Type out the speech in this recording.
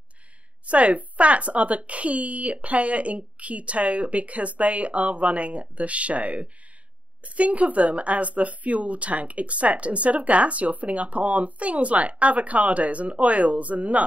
So fats are the key player in keto because they are running the show. Think of them as the fuel tank, except instead of gas, you're filling up on things like avocados and oils and nuts.